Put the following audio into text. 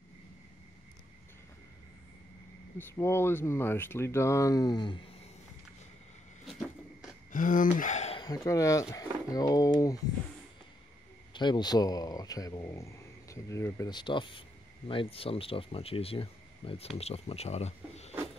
This wall is mostly done. I got out the old table saw table to do a bit of stuff. Made some stuff much easier, made some stuff much harder.